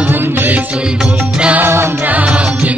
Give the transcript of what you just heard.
ஒன்றே சொல்வோம் ராம் ராம்.